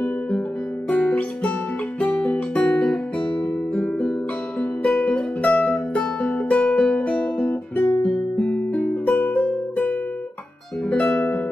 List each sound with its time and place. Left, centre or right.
0.8 s guitar: left
2.0 s music: centre
2.3 s guitar: centre
3.7 s music: centre
7.0 s guitar: left
7.9 s music: left
11.1 s music: left